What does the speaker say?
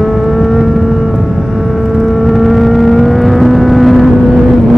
(no speech)